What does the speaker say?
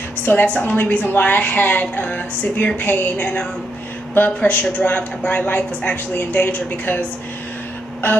So that's the only reason why I had severe pain and blood pressure dropped. My life was actually in danger because of